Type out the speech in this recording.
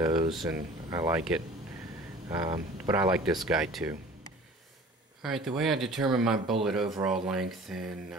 Those, and I like it. But I like this guy too. Alright, the way I determine my bullet overall length and